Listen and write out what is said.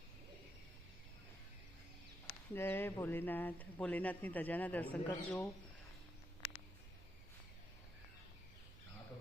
જય ભોલેનાથ. ભોલેનાથની ધજાના દર્શન કરજો.